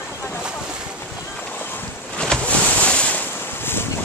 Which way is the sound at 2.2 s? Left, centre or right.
Centre.